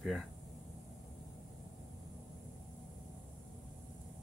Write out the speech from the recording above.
Here.